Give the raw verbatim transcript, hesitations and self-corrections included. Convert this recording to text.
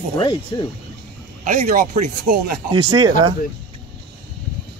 Gray too. I think they're all pretty full now. You see it, huh?